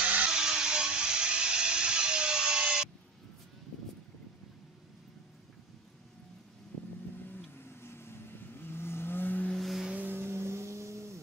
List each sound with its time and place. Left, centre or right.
0.4 s a sound: centre
7.2 s vehicle: left
9.6 s music: centre
9.9 s vehicle: right